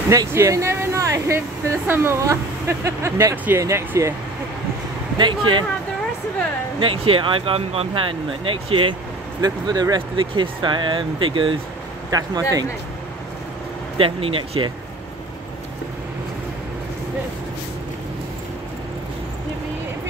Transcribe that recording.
Next year. You never know for the summer one. Next year, next year. Next year. Have the rest of it. Next year, I'm planning it. Next year, looking for the rest of the Kiss figures. That's my thing. Definitely next year. If